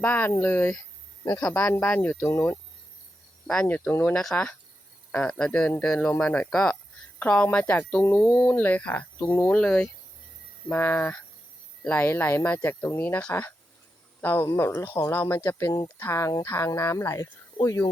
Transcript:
บ้านเลยนะคะบ้านอยู่ตรงนู้น บ้านอยู่ตรงนู้นนะคะ เราเดินเดินลงมาหน่อยก็คลองมาจากตรงนู้นเลยค่ะ ตรงนู้นเลย มา ไหลไหลมาจากตรงนี้นะคะ เราของเรามันจะเป็นทางน้ำไหลอุ้ยยุง